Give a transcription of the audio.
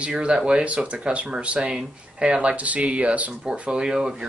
Easier that way. So if the customer is saying, hey, I'd like to see some portfolio of your